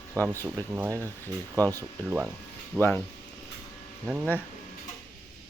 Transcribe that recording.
ความสุขเล็กน้อยก็คือความสุขอันลวง นั่นนะ